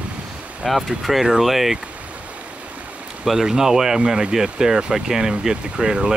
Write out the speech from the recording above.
After Crater Lake, but there's no way I'm going to get there if I can't even get to Crater Lake.